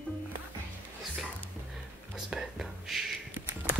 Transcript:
Aspetta. Shh.